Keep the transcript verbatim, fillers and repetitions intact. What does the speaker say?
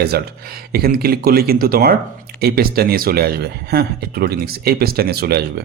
Result. এখানে click করলেই কিন্তু তোমার এই পেজটা নিয়ে চলে আসবে। হ্যাঁ, একটু লোডিং নিচ্ছে, এই পেজটা নিয়ে চলে আসবে।